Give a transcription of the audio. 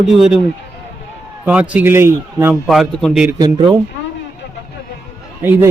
ஓடி வரும் காட்சிகளை நாம் பார்த்து கொண்டிருக்கின்றோம். இது.